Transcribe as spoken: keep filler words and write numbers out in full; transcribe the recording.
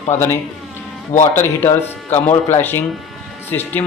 उत्पादने, water heaters, commode flushing system.